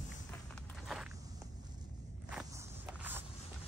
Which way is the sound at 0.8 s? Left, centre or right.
Centre.